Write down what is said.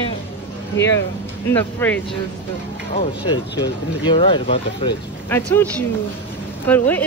Here in the fridge. Oh shit, you're right about the fridge. I told you. But where